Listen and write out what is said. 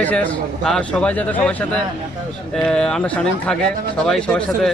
শেষ। আর সবাই যাতে সবার সাথে আন্ডারস্ট্যান্ডিং থাকে, সবাই সবার সাথে।